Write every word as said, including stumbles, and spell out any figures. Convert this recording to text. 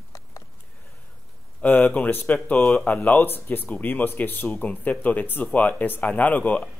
Uh, con respecto a Lao Tzu, descubrimos que su concepto de Zihua es análogo.